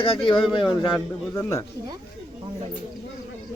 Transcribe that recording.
একা কিভাবে মেয়ে মানুষ আসবে, বুঝেন না?